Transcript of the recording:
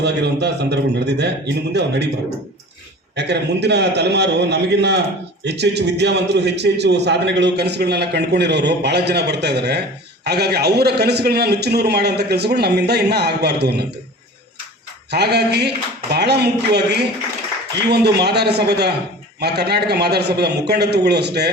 ಆಗಿರುವಂತಹ ಸಂದರ್ಭ ನಡೆದಿದೆ. ಇನ್ನು ಮುಂದೆ ಅವು ನಡೀಬಾರ್ದು. ಯಾಕಂದ್ರೆ ಮುಂದಿನ ತಲೆಮಾರು ನಮಗಿನ್ನ ಹೆಚ್ಚು ಹೆಚ್ಚು ವಿದ್ಯಾವಂತರು, ಹೆಚ್ಚು ಹೆಚ್ಚು ಸಾಧನೆಗಳು, ಕನಸುಗಳನ್ನೆಲ್ಲ ಕಂಡ್ಕೊಂಡಿರೋರು ಬಹಳ ಜನ ಬರ್ತಾ ಇದ್ದಾರೆ. ಹಾಗಾಗಿ ಅವರ ಕನಸುಗಳನ್ನ ನುಚ್ಚುನೂರು ಮಾಡುವಂಥ ಕೆಲಸಗಳು ನಮ್ಮಿಂದ ಇನ್ನ ಆಗಬಾರ್ದು ಅನ್ನೋದು. ಹಾಗಾಗಿ ಬಹಳ ಮುಖ್ಯವಾಗಿ ಈ ಒಂದು ಮಾದಾರ ಸಭಾದ, ಕರ್ನಾಟಕ ಮಾದಾರ ಸಭಾದ ಮುಖಂಡತ್ವಗಳು ಅಷ್ಟೇ.